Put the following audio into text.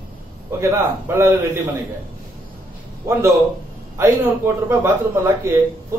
ಓಕೆನಾ? ಬಳ್ಳಾರಿ ರೆಡ್ಡಿ ಮನೆಗೆ ಒಂದು 500 ಕೋಟಿ ರೂಪಾಯಿ ಬಾತ್ರೂಮ್ ಅಲ್ಲಿ ಹಾಕಿ.